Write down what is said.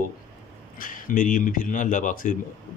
मेरी अम्मी फिर ना अल्लाह पाक से।